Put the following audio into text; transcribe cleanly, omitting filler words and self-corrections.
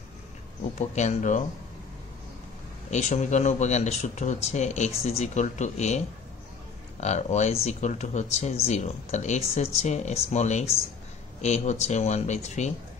উপকেন্দ্র, এই সমীকরণের উপকেন্দ্রের সূত্র হচ্ছে x is equal to a R y is equal to হচ্ছে 0। তাহলে x হচ্ছে স্মল x, a হচ্ছে 1/3।